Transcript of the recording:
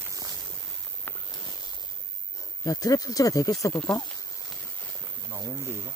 야, 트랩 설치가 되겠어, 그거? 나오는데, 이거?